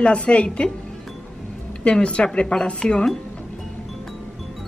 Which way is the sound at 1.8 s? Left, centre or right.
Left.